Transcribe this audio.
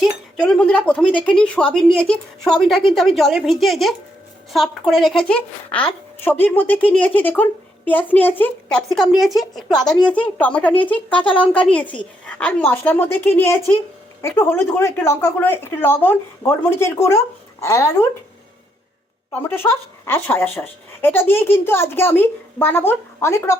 চলুন বন্ধুরা, প্রথমেই দেখে নিই সোয়াবিন নিয়েছি। সোয়াবিনটা কিন্তু আমি জলে ভিজিয়ে যে সফট করে রেখেছি। আর সবজির মধ্যে কি নিয়েছি দেখুন, পেঁয়াজ নিয়েছি, ক্যাপসিকাম নিয়েছি, একটু আদা নিয়েছি, টমেটো নিয়েছি, কাঁচা লঙ্কা নিয়েছি। আর মশলার মধ্যে কি নিয়েছি, একটু হলুদ গুঁড়ো, একটু লঙ্কা গুঁড়ো, একটু লবণ, গোলমরিচের গুঁড়ো, arrowroot, tomato sauce আর সয়া সস। এটা দিয়ে কিন্তু আজকে আমি বানাবো অনেক রকম।